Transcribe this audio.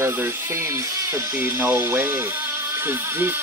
There seems to be no way to